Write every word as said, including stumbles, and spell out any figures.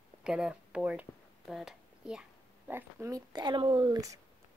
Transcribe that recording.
Kinda bored, but yeah, let's meet the animals.